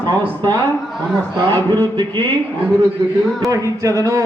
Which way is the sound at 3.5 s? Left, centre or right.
Right.